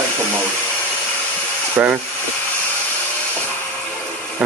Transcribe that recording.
Mode. Spanish.